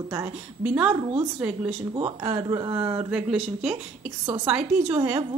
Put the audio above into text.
होता है। बिना रूल्स रेगुलेशन के एक सोसाइटी जो है वो।